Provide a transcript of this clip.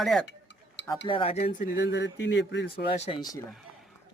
वाड्यात आपल्या राजांचं निधन झालं 3 एप्रिल 1680ला.